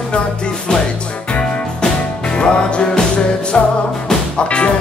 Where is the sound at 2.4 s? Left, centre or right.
Left.